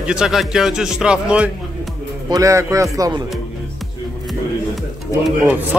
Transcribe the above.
Kecha qaytgani uchun штрафной поля ga qo'yasizlar buni.